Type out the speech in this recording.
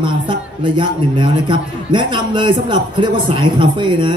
มาสักระยะหนึ่งแล้วนะครับ แนะนำเลยสำหรับเขาเรียกว่าสายคาเฟ่นะ